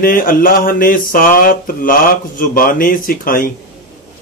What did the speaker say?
अल्लाह ने 7 लाख जुबानें सिखाई।